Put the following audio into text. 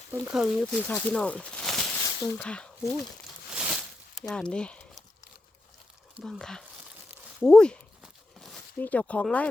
เบิ่งเคิงอยู่พี้ค่ะพี่น้อง เบิ่งค่ะ อุ้ย ย่านเด้ เบิ่งค่ะ อุ้ย มีเจ้าของไร่